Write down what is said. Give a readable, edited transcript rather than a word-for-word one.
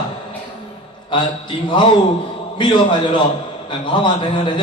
ဒီငါးကိုမိတော့ခါကျတော့ငါးမှာဒဏ်ရာဒဏ်